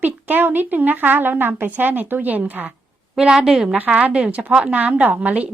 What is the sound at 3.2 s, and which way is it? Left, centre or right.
Speech, centre.